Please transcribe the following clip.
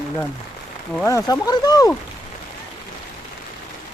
Ulan. Oh, ano, sama ka rito.